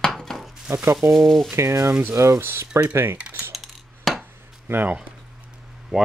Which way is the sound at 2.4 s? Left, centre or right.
Right.